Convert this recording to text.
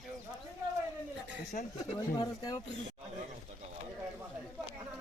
कशाला?